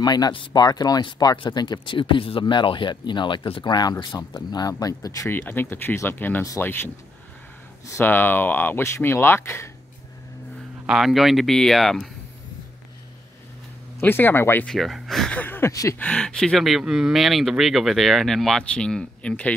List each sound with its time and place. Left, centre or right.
0.0 s speech: left
5.5 s speech: left
8.0 s speech: left
10.9 s speech: centre
14.0 s speech: left
14.7 s speech: centre
15.2 s speech: left
15.7 s speech: left
16.0 s speech: centre
16.5 s speech: centre